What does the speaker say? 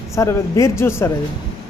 Sir, beer juice sir అది.